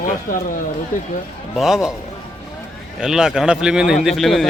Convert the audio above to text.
Star Hrithik. ಬಾ ಬಾ, ಎಲ್ಲ ಕನ್ನಡ ಫಿಲ್ಮಿಂದ, ಹಿಂದಿ ಫಿಲ್ಮಿಂದ.